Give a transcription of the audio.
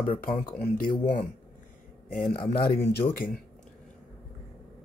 Cyberpunk on day one, and I'm not even joking.